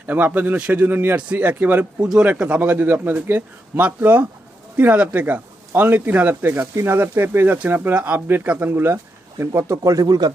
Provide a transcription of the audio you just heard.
এবং আপনার জন্য সেজন্য নিয়ে আসছি একেবারে পুজোর একটা ধামাকা দিয়ে দেবো আপনাদেরকে মাত্র 3000 টাকা, অনলি 3000 টাকা। 3000 টাকা পেয়ে যাচ্ছেন আপনারা আপডেট কাতানগুলা। কত কোয়ালিটিফুল কাতান।